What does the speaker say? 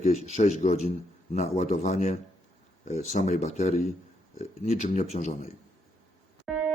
Jakieś 6 godzin na ładowanie samej baterii, niczym nie obciążonej.